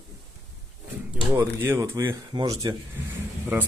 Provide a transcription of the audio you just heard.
Вот, где вот вы можете